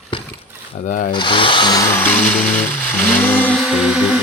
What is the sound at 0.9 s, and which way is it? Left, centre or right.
Speech, left.